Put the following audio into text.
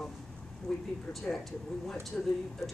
we'd be protected. We went to the